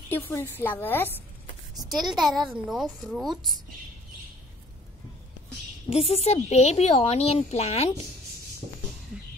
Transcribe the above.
Beautiful flowers. Still there are no fruits. This is a baby onion plant.